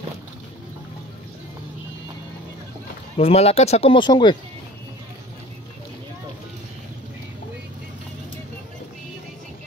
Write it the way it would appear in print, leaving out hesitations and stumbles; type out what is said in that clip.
Los malacacha, ¿cómo son, güey?